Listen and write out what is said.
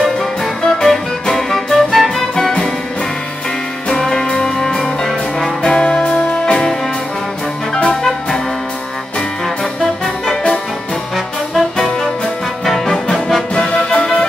(no speech)